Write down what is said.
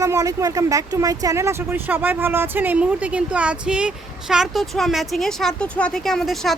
আসসালামু আলাইকুম, welcome back to my channel. আশা করি সবাই ভালো আছেন। এই মুহূর্তে কিন্তু আছি সার্থ ছোঁয়া ম্যাচিংয়ে। সার্থ ছোঁয়া থেকে আমাদের সাথে।